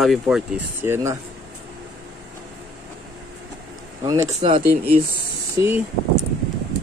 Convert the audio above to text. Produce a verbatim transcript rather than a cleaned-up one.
Gabby Portis. Yan na. Ang next natin is si